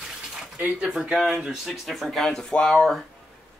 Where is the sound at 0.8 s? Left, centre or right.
Centre.